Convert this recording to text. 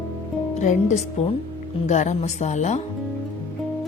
2 spoon garam masala.